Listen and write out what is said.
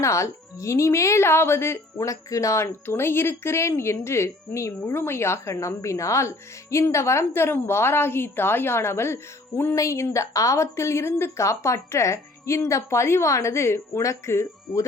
ஆனால் இனிமேலாவது உனக்கு நான் துணை இருக்கிறேன் என்று நீ முழுமையாக நம்பினால் இந்த வரம் தரும் வாராகி தாயானவள் உன்னை இந்த ஆபத்தில் இருந்து காப்பாற்ற இந்த பதிவானது உனக்கு.